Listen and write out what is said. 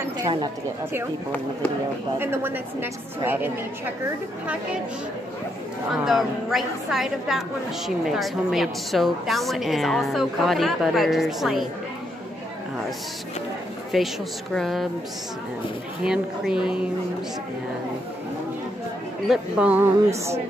Try not to get other people in the video, but and the one that's next to it in the checkered package on the right side of that one. She makes homemade soaps That one is also and body coconut, but just butters and facial scrubs and hand creams and lip balms.